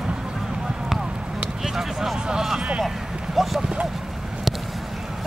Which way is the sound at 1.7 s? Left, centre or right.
Centre.